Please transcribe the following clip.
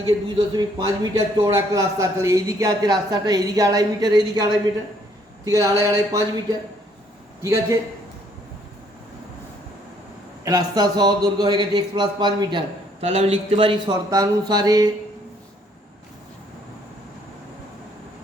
2.5 metre চওড়া একটা রাস্তা, তাহলে এইদিকে আছে রাস্তাটা, এইদিকে 2.5 মিটার, এইদিকে 2.5 মিটার, ঠিক আছে, 2.5 2.5 5 মিটার, ঠিক আছে। রাস্তা সহ দৈর্ঘ্য হয়ে গেছে x plus 5 metre. তাহলে আমি লিখতে পারি শর্তানুসারে।